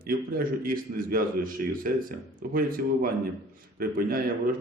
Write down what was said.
І в пряжу істини зв'язує шию серця, Твоє цілування припиняє.